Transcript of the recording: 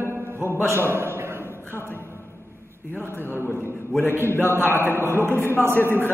هم بشر. Xaṭi. Ilaq ɣer lwaldin. ولكن لا طاعة لمخلوق في معصية.